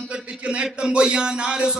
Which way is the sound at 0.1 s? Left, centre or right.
Right.